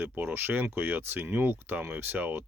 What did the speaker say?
Порошенко, Яценюк, там і вся от.